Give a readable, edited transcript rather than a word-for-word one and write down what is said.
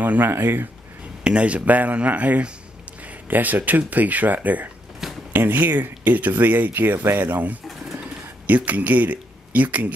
Right here, and there's a balun right here. That's a two-piece right there. And here is the VHF add-on. You can get it. You can